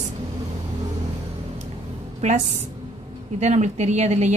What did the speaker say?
Plus இதை நம்மளுக்கு தெரியாது இல்லையா?